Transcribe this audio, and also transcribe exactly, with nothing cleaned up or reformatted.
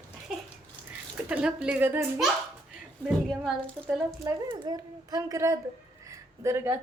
कुठं लपली ग धनगी? धनग्या माझा कुठं लपला ग? घर थांब की राहत दर्गा.